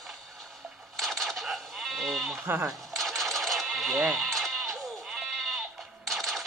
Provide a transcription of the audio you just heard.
Oh my. Yeah.